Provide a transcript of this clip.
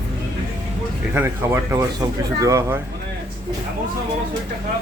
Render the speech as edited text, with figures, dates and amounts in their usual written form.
এখানে খাবার টাবার সব কিছু দেওয়া হয়।